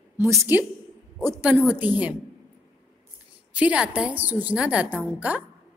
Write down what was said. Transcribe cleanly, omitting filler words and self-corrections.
मुश्किल उत्पन्न होती है। फिर आता है सूचनादाताओं का।